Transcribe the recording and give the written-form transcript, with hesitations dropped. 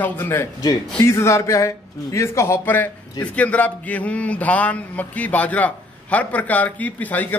है जी, 30,000 रुपया है। ये इसका हॉपर है, इसके अंदर आप गेहूं, धान, मक्की, बाजरा हर प्रकार की पिसाई कर।